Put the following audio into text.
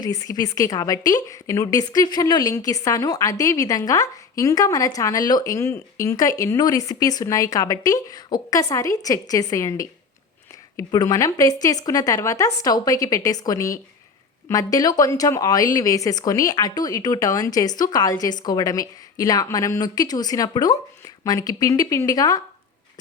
రెసిపీస్కి కాబట్టి నేను డిస్క్రిప్షన్లో లింక్ ఇస్తాను. అదేవిధంగా ఇంకా మన ఛానల్లో ఇంకా ఎన్నో రెసిపీస్ ఉన్నాయి కాబట్టి ఒక్కసారి చెక్ చేసేయండి. ఇప్పుడు మనం ప్రెస్ చేసుకున్న తర్వాత స్టవ్ పైకి పెట్టేసుకొని మధ్యలో కొంచెం ఆయిల్ని వేసేసుకొని అటు ఇటు టర్న్ చేస్తూ కాల్ చేసుకోవడమే. ఇలా మనం నొక్కి చూసినప్పుడు మనకి పిండి పిండిగా.